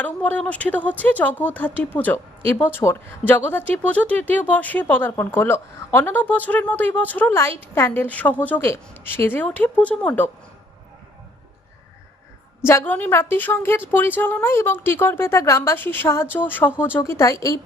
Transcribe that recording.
আড়ম্বরে অনুষ্ঠিত হচ্ছে জগদ্ধাত্রী পুজো। এবছর জগদ্ধাত্রী পুজো তৃতীয় বর্ষে পদার্পণ করলো। অন্যান্য বছরের মতো এবছরও লাইট প্যান্ডেল সহযোগে সেজে ওঠে পুজো মণ্ডপ। জাগরণী মাতৃসংঘের পরিচালনায় এবং টিকরবেতা গ্রামবাসীর সাহায্য ও সহযোগিতায় এই